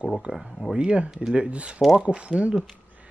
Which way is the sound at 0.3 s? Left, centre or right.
Right.